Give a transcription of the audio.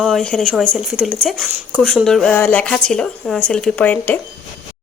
এখানে সবাই সেলফি তুলেছে, খুব সুন্দর লেখা ছিল সেলফি পয়েন্টে।